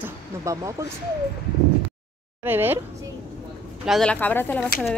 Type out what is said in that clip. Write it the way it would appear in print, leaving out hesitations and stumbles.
Nos vamos a consumir. ¿Beber? Sí. ¿La de la cabra te la vas a beber?